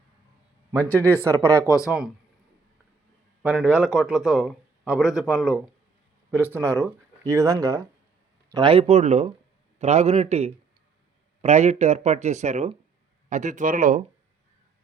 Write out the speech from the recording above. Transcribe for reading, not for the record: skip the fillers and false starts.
మంచినీటి సరఫరా కోసం 12,000 కోట్లతో అభివృద్ధి పనులు పిలుస్తున్నారు. ఈ విధంగా రాయపూడిలో త్రాగునీటి ప్రాజెక్టు ఏర్పాటు చేశారు. అతి త్వరలో.